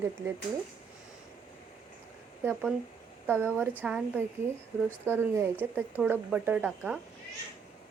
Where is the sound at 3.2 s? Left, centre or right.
Centre.